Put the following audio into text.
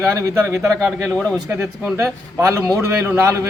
కానీ ఇతర కాడికి వెళ్ళి కూడా ఉసుక తెచ్చుకుంటే వాళ్ళు 3,000 4,000.